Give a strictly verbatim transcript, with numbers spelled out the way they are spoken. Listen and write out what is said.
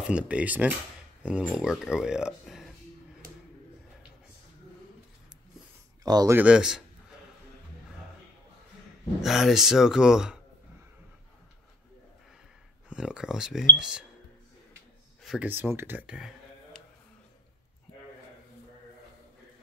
In the basement, and then we'll work our way up. Oh, look at this. That is so cool. Little crawl space. Freaking smoke detector.